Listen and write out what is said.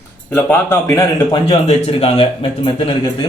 இதில் பார்த்தோம் அப்படின்னா ரெண்டு பஞ்சம் வந்து வச்சிருக்காங்க, மெத்து மெத்துன்னு இருக்கிறதுக்கு.